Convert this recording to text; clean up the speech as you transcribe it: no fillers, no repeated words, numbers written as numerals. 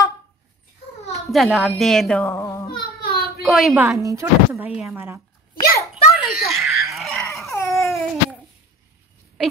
चलो आप दे दो, कोई बात नहीं, छोटा सा भाई है हमारा।